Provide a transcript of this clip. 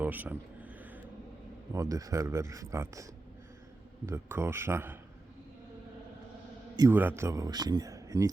Koszem. Młody Ferber wpadł do kosza i uratował się. Nic.